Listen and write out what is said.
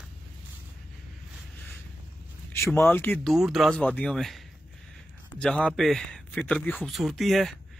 शुमाल की दूर दराज वादियों में जहाँ पे फितरत की खूबसूरती है।